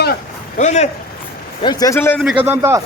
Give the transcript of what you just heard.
వెళ్ళండి. ఏం స్టేషన్ లేదు మీకు అదంతా.